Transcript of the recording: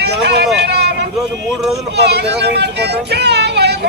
గ్రామంలో ఈరోజు 3 రోజుల పాటు నిర్వహించుకోవటం.